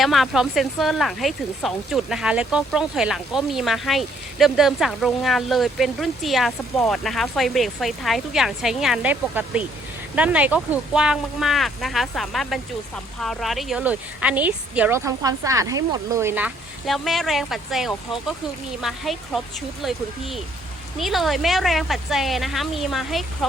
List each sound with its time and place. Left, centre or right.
0.0 s speech: centre